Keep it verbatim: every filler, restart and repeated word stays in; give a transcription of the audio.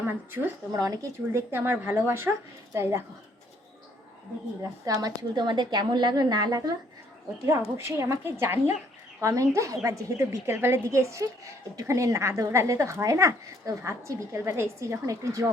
আমার চুল, তোমরা অনেকেই চুল দেখতে আমার ভালোবাসো, তাই দেখো দেখিয়ে দিলাম। তো আমার চুল তোমাদের কেমন লাগলো না লাগলো অতি অবশ্যই আমাকে জানিও কমেন্টে। এবার যেহেতু বিকেলবেলার দিকে এসেছি, একটুখানি না দৌড়ালে তো হয় না, তো ভাবছি বিকেলবেলা এসেছি যখন একটু।